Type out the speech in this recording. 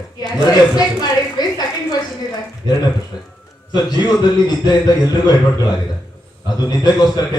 ಎರಡನೇ ಎಕ್ಸ್ಪೆಕ್ಟ್ ಮಾಡಿದ್ವಿ. Second question ಇದೆ. ಎರಡನೇ ಪ್ರಶ್ನೆ ಸರ್, ಜೀವನದಲ್ಲಿ ನಿದ್ದೆಯಿಂದ ಎಲ್ರಿಗೂ ಎಡವಟ್ಗಳಾಗಿದೆ. ಅದು ನಿದ್ದೆಗೋಸ್ಕರ.